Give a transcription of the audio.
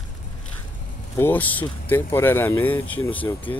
Poço temporariamente, não sei o que.